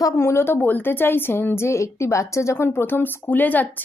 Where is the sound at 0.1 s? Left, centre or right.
Left.